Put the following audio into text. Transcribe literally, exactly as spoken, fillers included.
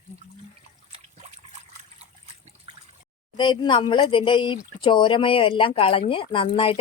അതായത് നമ്മൾ ഇതിന്റെ ഈ ചോരമയം എല്ലാം കളഞ്ഞ് നന്നായിട്ട്.